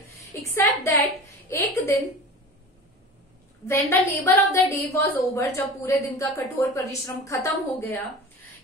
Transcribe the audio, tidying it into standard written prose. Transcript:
Except that एक दिन, when the labour of the day was over, जब पूरे दिन का कठोर परिश्रम खत्म हो गया।